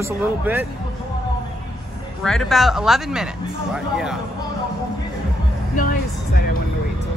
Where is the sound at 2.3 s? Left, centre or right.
Centre.